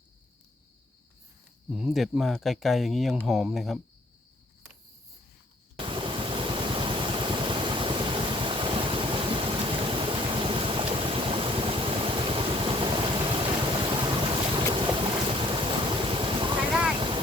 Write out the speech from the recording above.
เด็ดมาไกลๆอย่างนี้ยังหอมเลยครับ ใช้ได้